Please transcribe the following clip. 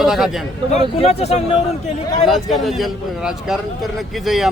खात्यानं. कुणाच्या सांगण्यावरून केली? काय राजकारण आहे? राजकारण तर नक्कीच आहे.